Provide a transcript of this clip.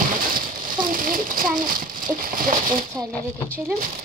Son bir iki tane ekstra defterlere geçelim.